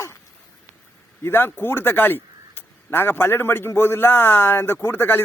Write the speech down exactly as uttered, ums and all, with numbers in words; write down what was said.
இதான் கூடு தக்காளி. நாங்கள் பள்ளியிடம் படிக்கும் போதெல்லாம் இந்த கூடு தக்காளி.